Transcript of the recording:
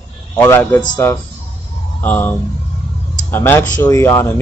All that good stuff. I'm actually on a